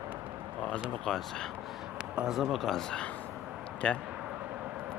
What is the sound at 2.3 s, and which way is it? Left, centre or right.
Speech, centre.